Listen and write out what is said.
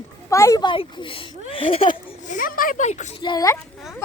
Bay bay kuş. Neden bay bay kuş derler?